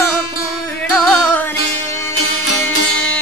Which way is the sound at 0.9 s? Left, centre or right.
Centre.